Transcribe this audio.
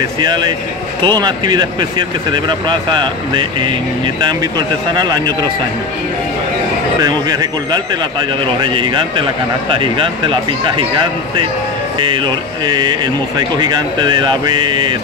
Especiales, toda una actividad especial que celebra Plaza en este ámbito artesanal año tras año. Tengo que recordarte la talla de los Reyes Gigantes, la canasta gigante, la pica gigante, el mosaico gigante del ave.